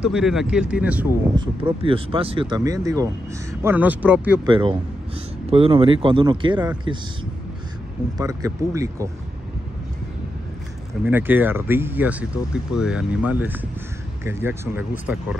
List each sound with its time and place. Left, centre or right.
0.0 s speech: centre
1.3 s speech: right
4.5 s speech: right
8.2 s speech: centre
11.1 s speech: centre